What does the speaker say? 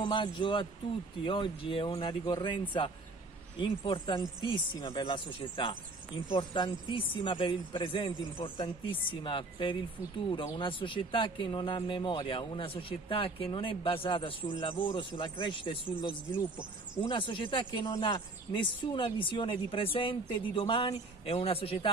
Maggio a tutti, oggi è una ricorrenza importantissima per la società, importantissima per il presente, importantissima per il futuro, una società che non ha memoria, una società che non è basata sul lavoro, sulla crescita e sullo sviluppo, una società che non ha nessuna visione di presente, di domani, è una società.